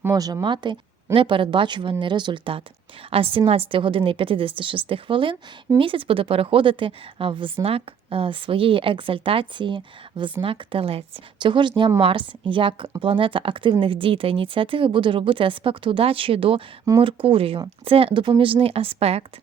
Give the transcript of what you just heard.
Може мати непередбачуваний результат. А з 17 години 56 хвилин місяць буде переходити в знак своєї екзальтації, в знак Телець. Цього ж дня Марс, як планета активних дій та ініціативи, буде робити аспект удачі до Меркурію. Це допоміжний аспект.